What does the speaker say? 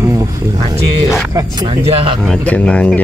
Acil, nanjak. Acil nanjak.